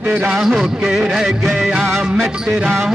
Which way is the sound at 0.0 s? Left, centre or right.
Centre.